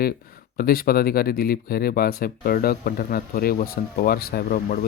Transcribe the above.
प्रदेश पदाधिकारी दिलीप खैरे, बाळासाहेब कर्डक, पंढरनाथ थोरे, वसंत पवार, साहेबराव मडवई.